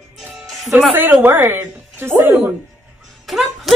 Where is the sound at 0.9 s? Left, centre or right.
Right.